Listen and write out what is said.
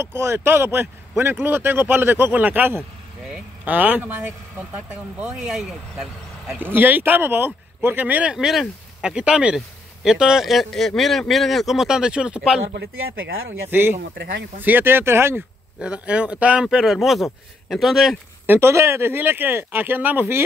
De todo, pues. Bueno, incluso tengo palos de coco en la casa. Sí. Ah. Sí, nomás se contacta con vos y hay algunos. Y ahí estamos, vos. Porque miren, miren, aquí está, miren. Esto, miren, miren cómo están de chulos estos palos. Estos arbolitos ya se pegaron, ya tienen como 3 años. ¿Cuánto? Sí, ya tienen 3 años. Están pero hermosos. Entonces decirle que aquí andamos, fíjense.